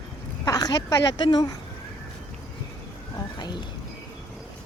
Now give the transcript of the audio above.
Paakyat pala to, no? Okay.